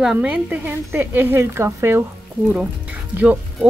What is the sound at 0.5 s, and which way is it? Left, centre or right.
Speech, right.